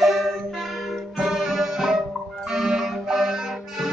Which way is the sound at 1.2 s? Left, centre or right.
Centre.